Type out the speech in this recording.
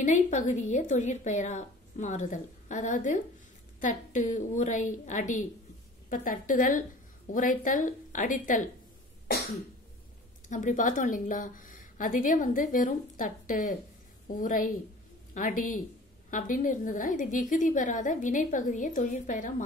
வினை பகுதியை தொழிற்பெயரா மாறுதல். அதாவது தட்டு, உரை, அடி. இப்ப தட்டுதல், உரைத்தல், அடித்தல் அப்படி பார்த்தோம் இல்லைங்களா? அதுவே வந்து வெறும் தட்டு, உரை, அடி அப்படின்னு இருந்ததுன்னா இது விகுதி பெறாத வினை பகுதியை தொழிற்பெயரா.